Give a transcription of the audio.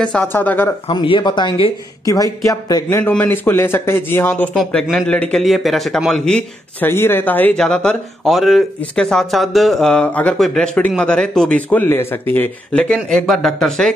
साथ साथ अगर हम ये बताएंगे कि भाई क्या प्रेग्नेंट वुमेन इसको ले सकते हैं, जी हाँ दोस्तों, प्रेग्नेंट लेडी के लिए पैरासिटामोल ही सही रहता है ज्यादातर। और इसके साथ साथ अगर कोई breast feeding mother है तो भी इसको ले सकती है, लेकिन एक बार डॉक्टर से।